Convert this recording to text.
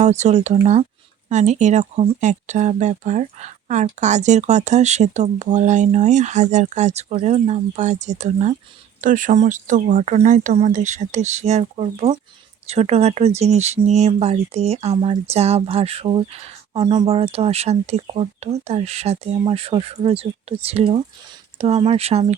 চলতো না, মানে এরকম একটা ব্যাপার। আর কাজের কথা সে তো বলাই নয়, হাজার কাজ করেও নাম পাওয়া যেত না। তো সমস্ত ঘটনাই তোমাদের সাথে শেয়ার করব। ছোটোখাটো জিনিস নিয়ে বাড়িতে আমার যা ভাসুর অনবরত অশান্তি করতো, তার সাথে আমার শ্বশুরও যুক্ত ছিল। তো আমার স্বামী।